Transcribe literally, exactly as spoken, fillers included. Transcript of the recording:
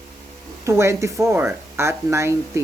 twenty-four at nineteen.